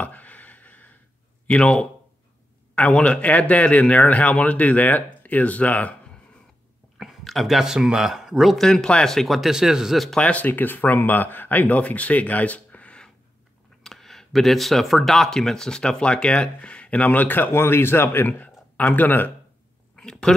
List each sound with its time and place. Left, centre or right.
0.0 s a sound: left
1.5 s speech: left
7.0 s speech: centre
8.5 s speech: centre
9.4 s speech: centre
10.3 s speech: left
13.8 s speech: centre; by 18.5 s left
18.8 s speech: left
20.0 s a sound: centre